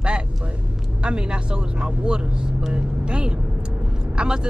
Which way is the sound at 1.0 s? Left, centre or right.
Right.